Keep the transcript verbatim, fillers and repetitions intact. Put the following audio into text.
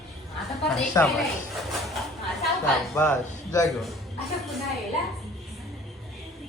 आता परत एक शाबास. राहिलाय. हा, सावकाश. शाबास, जा घेऊन. आता पुन्हा येईल हा.